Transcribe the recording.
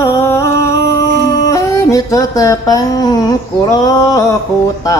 ꞌMí ꞌchớ ꞌtẹ ꞌpéng cu lo khu tản